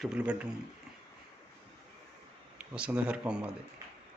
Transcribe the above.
Triple bedroom Vasant Vihar కొమ్మది.